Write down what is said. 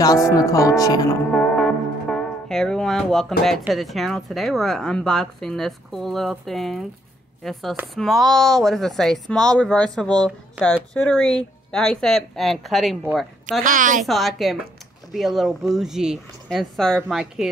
Joss Nicole channel. Hey everyone, welcome back to the channel. Today we're unboxing this cool little thing. It's a small, what does it say? Small reversible charcuterie, is that how you say it? And cutting board. So I got this so I can be a little bougie and serve my kids.